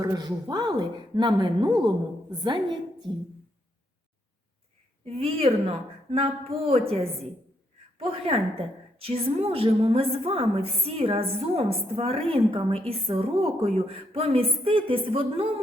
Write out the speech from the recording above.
Подорожували на минулому занятті? Вірно, на потязі. Погляньте, чи зможемо ми з вами всі разом з тваринками і сорокою поміститись в одному